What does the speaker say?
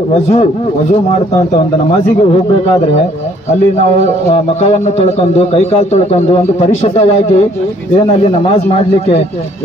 ವಜೂ ಮಾಡ್ತಾ ಅಂತ ಒಂದು ನಮಾಜಿಗೆ ಹೋಗ್ಬೇಕಾದ್ರೆ ಅಲ್ಲಿ ನಾವು ಮುಖವನ್ನು ತೊಳ್ಕೊಂಡು, ಕೈಕಾಲು ತೊಳ್ಕೊಂಡು ಒಂದು ಪರಿಶುದ್ಧವಾಗಿ ಏನಲ್ಲಿ ನಮಾಜ್ ಮಾಡ್ಲಿಕ್ಕೆ.